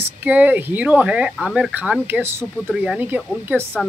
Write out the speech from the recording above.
इसके हीरो है आमिर खान के सुपुत्र यानी कि उनके सन।